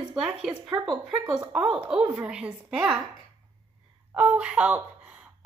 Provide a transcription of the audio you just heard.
Is black, he has purple prickles all over his back. Oh, help.